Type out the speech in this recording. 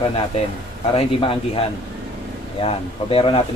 Natin para hindi maanggihan. Ayan, kubera natin.